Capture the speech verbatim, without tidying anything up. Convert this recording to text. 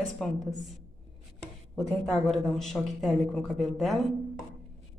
As pontas. Vou tentar agora dar um choque térmico no cabelo dela.